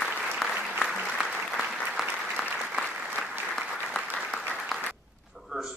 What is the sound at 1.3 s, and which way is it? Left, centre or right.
Applause, centre.